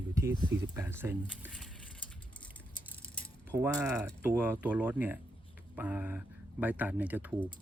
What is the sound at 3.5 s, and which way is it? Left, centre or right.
Speech, centre.